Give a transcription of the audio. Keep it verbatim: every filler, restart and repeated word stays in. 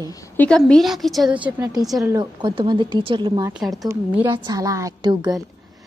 ఇక మీరాకి చదువు చెప్పిన టీచర్లలో కొంతమంది టీచర్లు మాట్లాడుతూ, మీరా చాలా యాక్టివ్ గర్ల్.